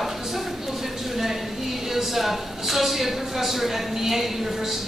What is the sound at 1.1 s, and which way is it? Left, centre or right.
A woman's voice, centre.